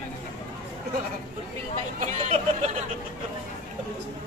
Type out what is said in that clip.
Gulping bait yan.